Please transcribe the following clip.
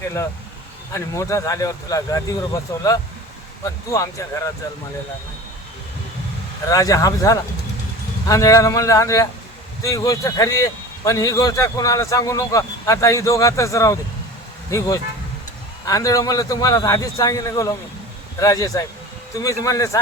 केलं आणि मोठा झाल्यावर तुला गादीवर बसवलं, पण तू आमच्या घरात जन्मलेला नाही. राजा हाप झाला. आंधळ्याला म्हणलं, आंधळ्या, तू ही गोष्ट खरी आहे, पण ही गोष्ट कोणाला सांगू नका, आता ही दोघातच राहू दे ही गोष्ट. आंधळं म्हणलं, तुम्हाला आधीच सांगितलं गेलो मी राजे साहेब, तुम्हीच म्हणले.